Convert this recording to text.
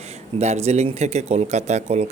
দার্জিলিং থেকে কলকাতা,